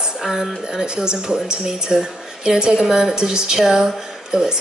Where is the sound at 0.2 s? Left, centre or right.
Centre.